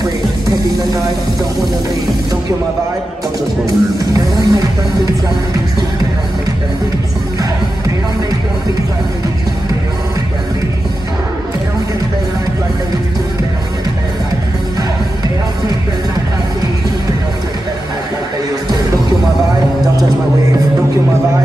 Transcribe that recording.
Free. Taking the knife, don't wanna leave. Don't kill my vibe, don't touch my weed. They don't make them beats like they used to. They don't make them beats. They don't make them beats like they used to. They don't make them beats. They don't get their life like they used to. They don't get their life. They don't take their life like they used to. They don't take their life like they used to. Don't kill my vibe, don't touch my weed. Don't kill my vibe.